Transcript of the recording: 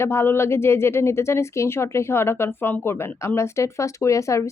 ভালো লাগে, যে যেটা নিতে চান স্ক্রিনশট রেখে অর্ডার কনফার্ম করবেন। আমরা stayed fast courier service.